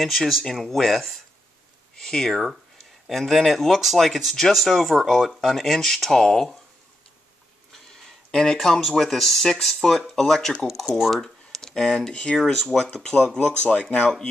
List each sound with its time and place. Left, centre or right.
0.0 s speech: centre
8.3 s speech: centre
12.4 s speech: centre
13.6 s speech: centre